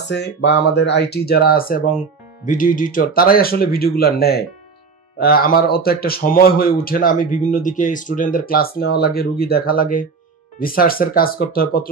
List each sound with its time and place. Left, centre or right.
0.1 s speech: left